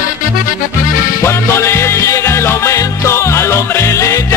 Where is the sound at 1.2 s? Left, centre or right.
Left.